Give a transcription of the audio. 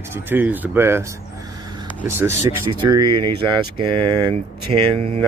62 is the best. This is 63, and he's asking 10.